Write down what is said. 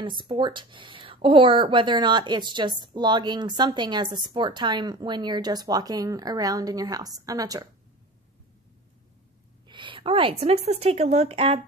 A sport, or whether or not it's just logging something as a sport time when you're just walking around in your house. I'm not sure. All right, so next let's take a look at